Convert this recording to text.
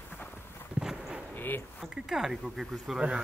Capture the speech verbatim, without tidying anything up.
Sì. Ma che carico che è questo ragazzo.